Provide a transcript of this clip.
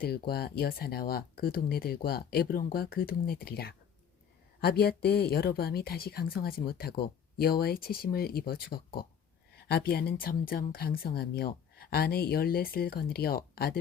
들과 여사나와 그 동네들과 에브론과 그 동네들이라. 아비야 때에 여로보암이 다시 강성하지 못하고 여호와의 치심을 입어 죽었고 아비야는 점점 강성하며 아내 14을 거느려 아들.